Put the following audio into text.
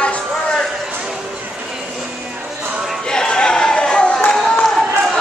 Nice work.